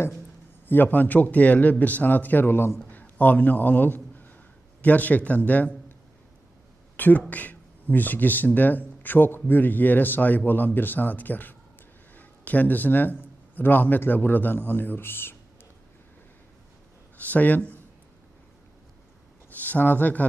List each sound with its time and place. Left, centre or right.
0.7 s a man's voice: left
2.9 s a sound: left
4.8 s a man's voice: left
7.0 s a man's voice: left
17.2 s speech: left
19.5 s speech: left